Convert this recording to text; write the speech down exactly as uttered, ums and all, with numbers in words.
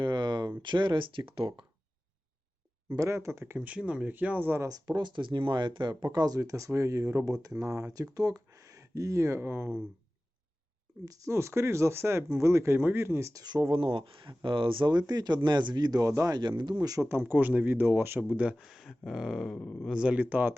Через TikTok. Берете таким чином, як я зараз, просто знімаєте, показуєте свої роботи на TikTok і, е, ну, скоріш за все, велика ймовірність, що воно е, залетить одне з відео. Да? Я не думаю, що там кожне відео ваше буде е, залітати.